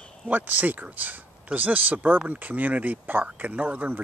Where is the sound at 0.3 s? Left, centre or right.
Right.